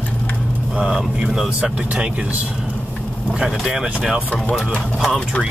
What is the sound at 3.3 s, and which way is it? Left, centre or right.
Speech, centre.